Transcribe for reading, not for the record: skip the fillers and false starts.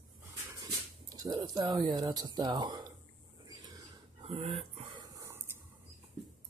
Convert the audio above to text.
Is that a thou? Yeah, that's a thou. All right.